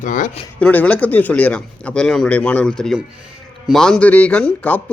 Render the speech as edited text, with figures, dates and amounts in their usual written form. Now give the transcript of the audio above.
இதனுடைய விளக்கத்தையும் சொல்லிடுறேன், அப்போதான் நம்மளுடைய மாணவர்கள் தெரியும். மாந்திரீகன் காப்பு.